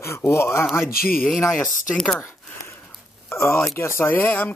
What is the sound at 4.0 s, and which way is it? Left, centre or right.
Speech, left.